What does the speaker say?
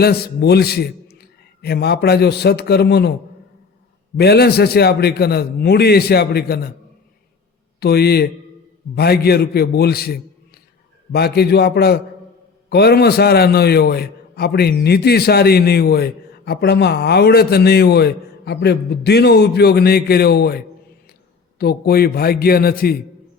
Balance બોલશે. એમ આપણા જો સત્કર્મનો બેલેન્સ હશે આપણી કને, મૂડી હશે આપણી કને, તો એ ભાગ્ય રૂપે બોલશે. બાકી જો આપણા કર્મ સારા ન હોય, આપણી નીતિ સારી નહીં હોય, આપણામાં આવડત નહીં હોય, આપણે બુદ્ધિનો ઉપયોગ નહીં કર્યો હોય, તો કોઈ ભાગ્ય નથી.